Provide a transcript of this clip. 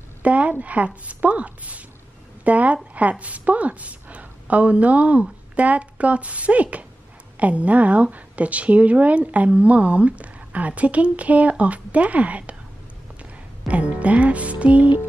Dad had spots. Dad had spots. Oh no, Dad got sick. And now the children and Mom are taking care of Dad. And that's the